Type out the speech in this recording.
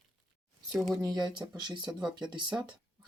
Сьогодні яйця по 62,50.